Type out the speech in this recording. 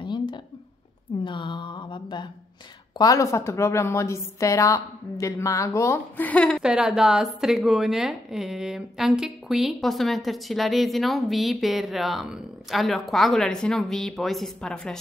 Niente. No, vabbè. Qua l'ho fatto proprio a mo' di sfera del mago, sfera da stregone. E anche qui posso metterci la resina UV per... Allora, qua con la resina UV poi si spara flash.